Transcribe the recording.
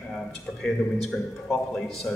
to prepare the windscreen properly so